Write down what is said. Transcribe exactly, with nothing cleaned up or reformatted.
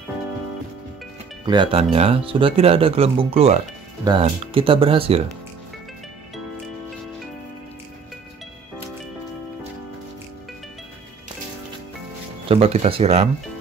Kelihatannya sudah tidak ada gelembung keluar dan kita berhasil. Coba kita siram.